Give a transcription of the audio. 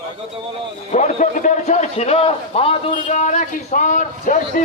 দর্শকদের ছাড়ছি না। মা দুর্গার একই স্বর।